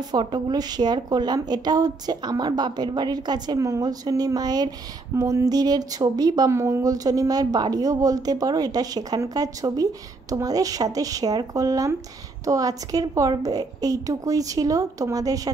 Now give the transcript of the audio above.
ফটোগুলো শেয়ার করলাম। এটা হচ্ছে আমার বাপের বাড়ির কাছে মঙ্গলচণ্ডী মায়ের মন্দিরের ছবি, বা মঙ্গলচণ্ডী মায়ের বাড়িও বলতে পারো। এটা সেখানকার ছবি তোমাদের সাথে শেয়ার করলাম। তো আজকের পর্বে এইটুকুই ছিল তোমাদের সাথে।